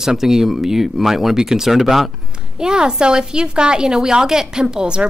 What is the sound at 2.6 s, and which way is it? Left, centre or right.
A woman's voice, centre.